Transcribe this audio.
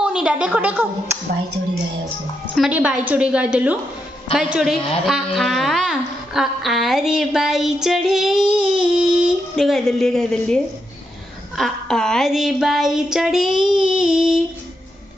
ଭଉଣୀଟା ଦେଖ ଦେଖ। ବାଇ ଚଢ଼ି ଗାଇବାକୁ। ମା ଟିକେ ବାଇ ଚଢ଼େଇ ଗାଇଦେଲୁ। ବାଇ ଚଢ଼େଇ ଆ ଆ ଆ ଆରେ ବାଇ ଚଢ଼େଇ, ଟିକେ ଗାଇଦେଲୁ, ଟିକେ ଗାଇଦେଲୁ ଟିକେ। ଆ ଆରେ ବାଇ ଚଢ଼େଇ।